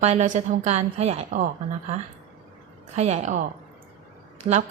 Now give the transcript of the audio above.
ไปเราจะทำการขยายออกนะคะ ขยายออก รับ